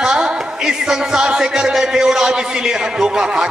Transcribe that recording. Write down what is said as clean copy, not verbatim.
था इस संसार से कर बैठे और आज इसीलिए हम धोखा खा।